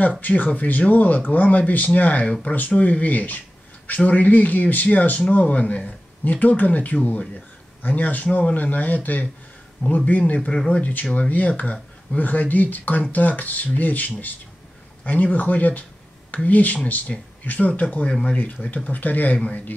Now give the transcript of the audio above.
Как психофизиолог вам объясняю простую вещь, что религии все основаны не только на теориях, они основаны на этой глубинной природе человека выходить в контакт с вечностью. Они выходят к вечности. И что такое молитва? Это повторяемое действие.